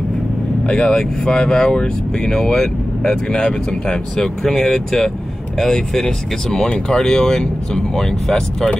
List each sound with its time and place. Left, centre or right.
0.7 s speech: left
4.6 s speech: centre